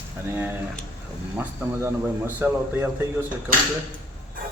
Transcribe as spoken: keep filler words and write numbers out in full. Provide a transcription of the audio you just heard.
અને મસ્ત મજાનો ભાઈ મસાલો તૈયાર થઈ ગયો છે કમ્પ્લીટ.